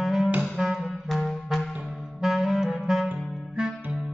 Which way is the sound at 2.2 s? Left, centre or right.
Centre.